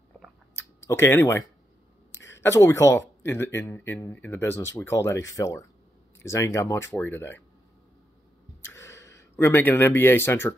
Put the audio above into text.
Okay, anyway, that's what we call in the business. We call that a filler, because I ain't got much for you today. We're going to make it an NBA-centric.